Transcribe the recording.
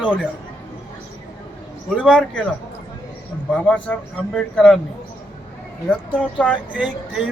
चालवल्या, गोळीबार केला, पण बाबासाहेब आंबेडकरांनी रक्ताचा एक थेंब.